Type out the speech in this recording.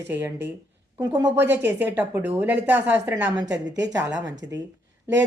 చేయండి. కుంకుమ పూజ చేసేటప్పుడు లలితా సహస్రనామం చదివితే చాలా మంచిది. లేదా.